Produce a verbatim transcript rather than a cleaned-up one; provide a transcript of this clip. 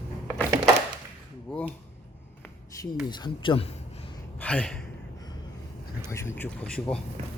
그리고 십이 삼 점 팔 보시면 쭉 보시고.